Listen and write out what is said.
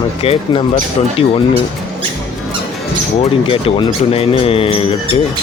Gate number 21, boarding gate 1 to 9 left.